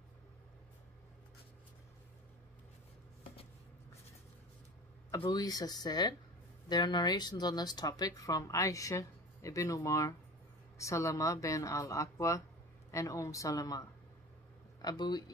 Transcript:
Abu Isa said, there are narrations on this topic from Aisha, Ibn Umar, Salama bin al-Aqwa, and Umm Salama. Abu